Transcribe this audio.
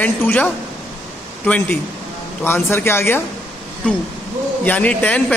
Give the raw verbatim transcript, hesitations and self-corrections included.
Ten to जा twenty, तो answer क्या आ गया टू, यानी टेन।